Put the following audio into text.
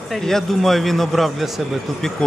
Я думаю, він обрав для себе тупіковий.